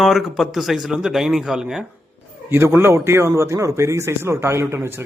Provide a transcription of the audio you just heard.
6க்கு 10 சைஸில் வந்து டைனிங் ஹாலுங்க. இதுக்குள்ளே ஒட்டியே வந்து பார்த்தீங்கன்னா ஒரு பெரிய சைஸில் ஒரு டாய்லெட் ஒன்று வச்சிருக்காங்க.